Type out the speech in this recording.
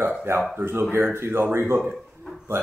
up. Now, there's no guarantee they'll rehook it. But